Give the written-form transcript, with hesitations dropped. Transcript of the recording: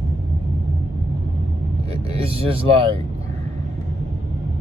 It's just like,